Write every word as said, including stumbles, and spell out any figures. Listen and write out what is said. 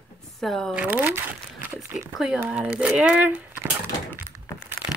So let's get Cleo out of there.